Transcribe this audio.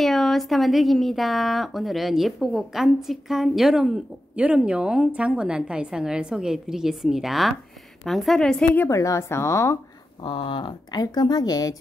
안녕하세요. 스타 만들기입니다. 오늘은 예쁘고 깜찍한 여름용 장고난타 의상을 소개해 드리겠습니다. 망사를 3개 벌러서 깔끔하게.